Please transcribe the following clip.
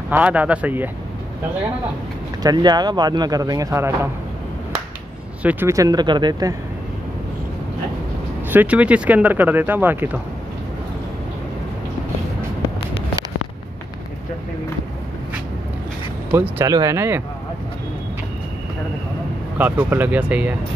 हाँ दादा सही है, चल जाएगा ना काम? चल जाएगा, बाद में कर देंगे सारा काम। स्विच विच अंदर कर देते हैं, स्विच विच इसके अंदर कर देते हैं, बाकी तो। फुल चालू है ना ये? काफ़ी ऊपर लग गया, सही है।